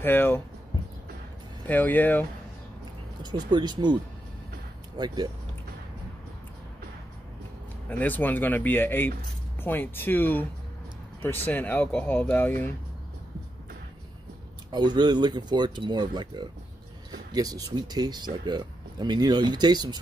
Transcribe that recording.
Pale Ale. This one's pretty smooth. I like that. And this one's gonna be a 8.2% alcohol volume. I was really looking forward to more of like a, I guess a sweet taste, like a, I mean, you know, you taste some.